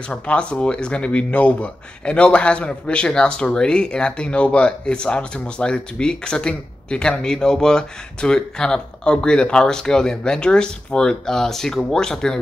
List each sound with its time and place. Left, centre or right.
0.3 s a man's voice: left